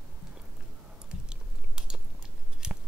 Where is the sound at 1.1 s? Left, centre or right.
Centre.